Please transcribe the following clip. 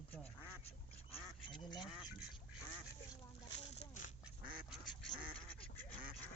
அங்கே இல்லை.